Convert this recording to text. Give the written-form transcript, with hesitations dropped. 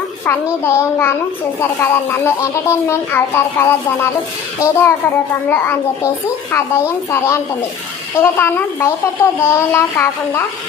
Funny దయ్యంగాను చూశారు కదా, నన్ను ఎంటర్టైన్మెంట్ అవుతారు కదా జనాలు ఏదో ఒక రూపంలో అని చెప్పేసి ఆ దయ్యం సరే అంటుంది. ఇక తాను భయపెట్టే దయ్యంలా కాకుండా